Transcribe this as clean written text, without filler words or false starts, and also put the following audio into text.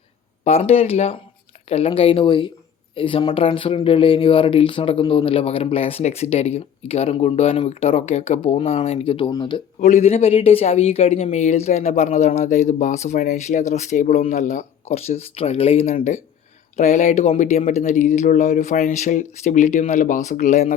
പറഞ്ഞിട്ട് കാര്യമില്ല, എല്ലാം കയ്യിൽ നിന്ന് പോയി. ഈ സമ്മർ ട്രാൻസ്ഫറിന്റെ ഇനി വേറെ ഡീൽസ് നടക്കുന്നു തോന്നുന്നില്ല. പകരം പ്ലേയേഴ്സിന്റെ എക്സിറ്റ് ആയിരിക്കും. മിക്കവാറും കൊണ്ടുപോകാനും വിക്ടറൊക്കെ പോകുന്നതാണ് എനിക്ക് തോന്നുന്നത്. അപ്പോൾ ഇതിനെ പറ്റിയിട്ട് ചാവി ഈ കഴിഞ്ഞ മെയിലിൽ തന്നെ പറഞ്ഞതാണ്. അതായത് ബാസ് ഫൈനാൻഷ്യലി അത്ര സ്റ്റേബിൾ ഒന്നുമല്ല, കുറച്ച് സ്ട്രഗിൾ ചെയ്യുന്നുണ്ട്. റയലായിട്ട് കോമ്പീറ്റ് ചെയ്യാൻ പറ്റുന്ന രീതിയിലുള്ള ഒരു ഫൈനാൻഷ്യൽ സ്റ്റെബിലിറ്റി ഒന്നുമല്ല ബാസക്കുള്ളത്.